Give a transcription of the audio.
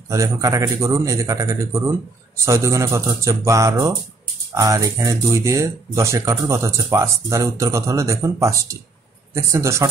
তাহলে এখন কাটাকাটি করুন, এই যে কাটাকাটি করুন, 6 দুগুণে কত হচ্ছে 12, আর এখানে 2 দিয়ে 10-এর কাটুন কত হচ্ছে 5। তাহলে উত্তর কত হলো দেখুন 5টি। দেখছেন তো?